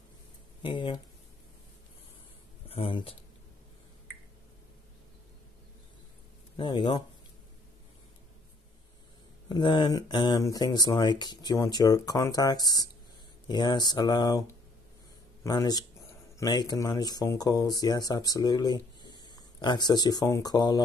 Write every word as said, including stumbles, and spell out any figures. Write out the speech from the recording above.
Here, and there we go. And then um, things like, do you want your contacts? Yes, allow. Manage, make and manage phone calls. Yes, absolutely. Access your phone call.